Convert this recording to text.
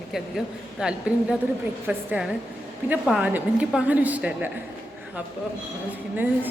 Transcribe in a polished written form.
എനിക്കധികം താല്പര്യമില്ലാത്തൊരു ബ്രേക്ക്ഫാസ്റ്റാണ്. പിന്നെ പാലും, എനിക്ക് പാലും ഇഷ്ടമല്ല. അപ്പോൾ പിന്നെ.